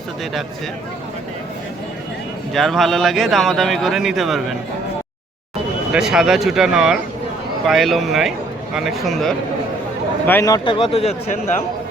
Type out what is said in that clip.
সাথে ডাকছে। যার ভালো লাগে দামাদামি করে নিতে পারবেন। এটা সাদা চুটা নর, পায়ে লোম নাই, অনেক সুন্দর। ভাই নটটা কত যাচ্ছেন দাম?